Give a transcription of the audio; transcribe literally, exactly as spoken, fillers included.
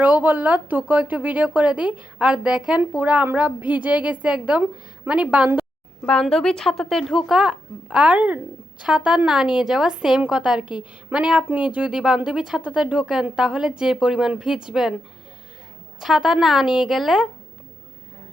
ও বলল তোকেও একটু ভিডিও করে দিই। আর দেখেন পুরো আমরা ভিজে গেছি একদম, মানে বান্ধব বান্ধবী ছাতাতে ঢোকা আর ছাতা না নিয়ে যাওয়া সেম কথা আর কি। মানে আপনি যদি বান্ধবী ছাতাতে ঢোকেন তাহলে যে পরিমাণ ভিজবেন, ছাতা না নিয়ে গেলে।